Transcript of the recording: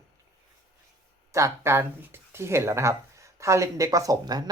จากการที่เห็นแล้วนะครับ ถ้าเล่น deck ผสมนะ